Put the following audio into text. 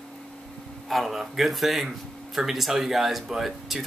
I don't know, good thing for me to tell you guys, but